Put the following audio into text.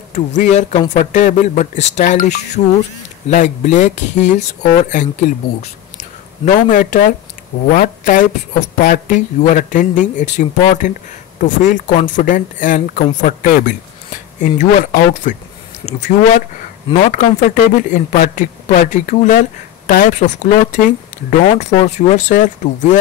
To wear comfortable but stylish shoes like black heels or ankle boots. No matter what types of party you are attending, it's important to feel confident and comfortable in your outfit. If you are not comfortable in particular types of clothing, don't force yourself to wear.